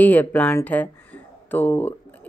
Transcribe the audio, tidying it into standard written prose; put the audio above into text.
है प्लांट है। तो।